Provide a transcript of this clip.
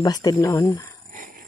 Busted noon.